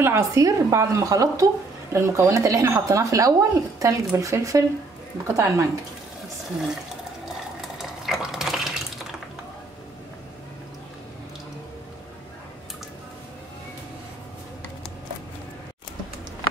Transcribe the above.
العصير بعد ما خلطته للمكونات اللي إحنا حطيناها في الأول، التلج بالفلفل بقطع المانجا. بسم الله.